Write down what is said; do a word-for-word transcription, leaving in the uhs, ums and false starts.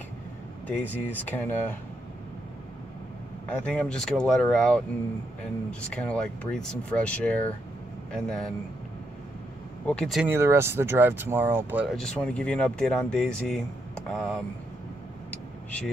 Daisy's kinda, I think I'm just gonna let her out and, and just kinda like breathe some fresh air, and then we'll continue the rest of the drive tomorrow. But I just wanna give you an update on Daisy. Um, she